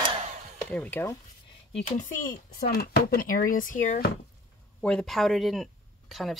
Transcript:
There we go. You can see some open areas here where the powder didn't kind of